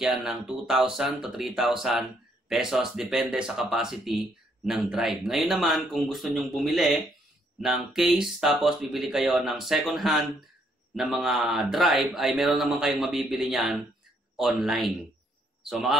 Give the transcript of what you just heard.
Yan ng 2,000 to 3,000 pesos, depende sa capacity ng drive. Ngayon naman, kung gusto nyong bumili ng case tapos bibili kayo ng second hand na mga drive, ay meron naman kayong mabibili niyan online. So